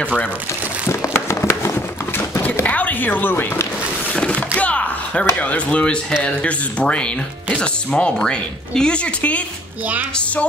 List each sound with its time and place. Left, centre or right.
0.8 s a sound: left
2.6 s speech: left
4.1 s speech: centre